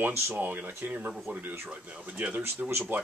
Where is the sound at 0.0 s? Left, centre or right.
Right.